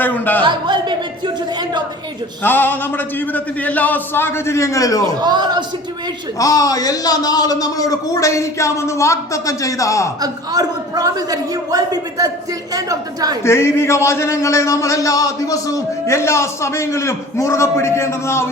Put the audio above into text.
ഉണ്ട്. I will be with you to the end of the ages. നമ്മുടെ ജീവിതത്തിന്റെ എല്ലാ സാഹചര്യങ്ങളിലും In all our situations, എല്ലാ നാളും നമ്മളോട് കൂടെ ഇരിക്കാമെന്ന് വാഗ്ദത്തം ചെയ്ത A God who promised that He will be with us till end of the time. ദൈവിക വചനങ്ങളെ നമ്മൾ എല്ലാ ദിവസവും എല്ലാ സമയങ്ങളിലും മുറുകെ പിടിക്കേണ്ടത്.